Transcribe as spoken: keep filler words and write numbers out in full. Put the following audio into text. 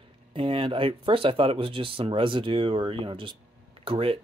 And I first I thought it was just some residue or, you know, just grit.